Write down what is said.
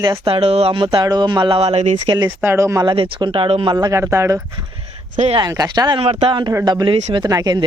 తెస్తాడు, అమ్ముతాడు, మళ్ళీ వాళ్ళకి తీసుకెళ్ళి ఇస్తాడు, మళ్ళీ తెచ్చుకుంటాడు, మళ్ళీ కడతాడు. సో ఆయన కష్టాలు ఆయన పడతా ఉంటాడు. డబ్బుల విషయం అయితే నాకేం.